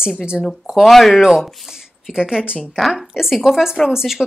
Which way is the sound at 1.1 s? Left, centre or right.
Centre.